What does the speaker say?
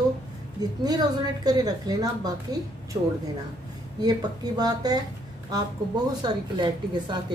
जितनी रेजोनेट करे रख लेना, बाकी छोड़ देना। ये पक्की बात है, आपको बहुत सारी क्लैरिटी के साथ।